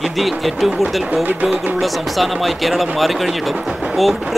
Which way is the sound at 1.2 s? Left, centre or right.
Right.